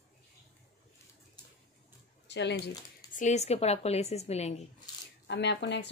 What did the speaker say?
चलें जी, स्लीव्स के ऊपर आपको लेसेस मिलेंगी। अब मैं आपको नेक्स्ट।